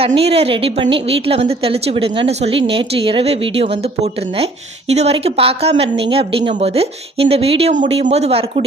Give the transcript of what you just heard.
தண்ணீரை ரெடி பண்ணி வீட்டில் வந்து தெளித்து விடுங்கன்னு சொல்லி நேற்று இரவே வீடியோ வந்து போட்டிருந்தேன். இது வரைக்கும் பார்க்காம இருந்தீங்க அப்படிங்கும்போது இந்த வீடியோ முடியும் போது வரக்கூடிய